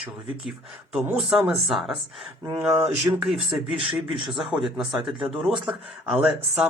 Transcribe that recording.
Чоловіків. Тому саме зараз жінки все більше і більше заходять на сайти для дорослих, але саме